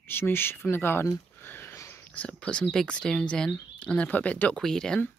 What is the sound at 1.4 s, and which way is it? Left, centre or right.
Sniff, left.